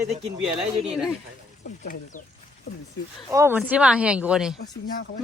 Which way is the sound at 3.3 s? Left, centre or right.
Centre.